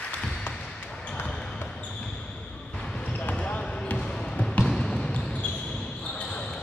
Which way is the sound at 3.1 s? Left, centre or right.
Left.